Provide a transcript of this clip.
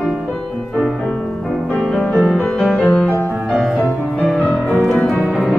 (no speech)